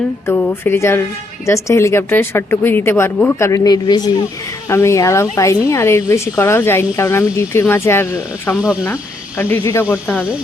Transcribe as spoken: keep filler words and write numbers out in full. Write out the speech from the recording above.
তো ফিরে যাওয়ার জাস্ট হেলিকপ্টারের শটটুকুই দিতে পারবো, কারণ এর বেশি আমি অ্যালাউ পাইনি আর এর বেশি করাও যায়নি, কারণ আমি ডিউটির মাঝে আর সম্ভব না, কারণ ডিউটিটাও করতে হবে।